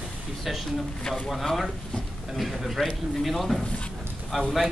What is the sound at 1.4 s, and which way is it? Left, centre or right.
A man's voice, centre.